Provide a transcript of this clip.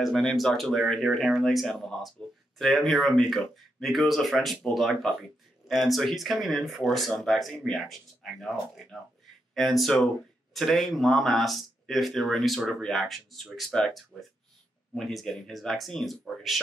My name's Dr. Larry here at Heron Lakes Animal Hospital. Today I'm here with Meeko. Meeko is a French bulldog puppy. And so he's coming in for some vaccine reactions. I know, I know. And so today mom asked if there were any sort of reactions to expect with when he's getting his vaccines or his